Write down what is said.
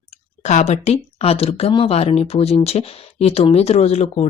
కాబట్టి ఆ దుర్గమ్మ వారిని పూజించే ఈ 9 రోజులు కూడా.